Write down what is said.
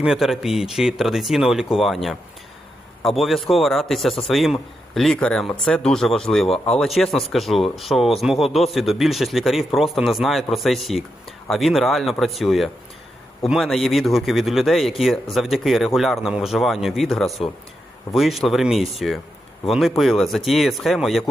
Хіміотерапії чи традиційного лікування. Обов'язково радитися зі своїм лікарем, це дуже важливо. Але чесно скажу, що з мого досвіду більшість лікарів просто не знають про цей сік, а він реально працює. У мене є відгуки від людей, які завдяки регулярному вживанню вітграсу вийшли в ремісію. Вони пили за тією схемою, яку